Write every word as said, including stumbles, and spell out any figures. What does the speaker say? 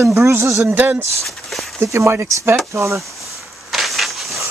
And bruises and dents that you might expect on a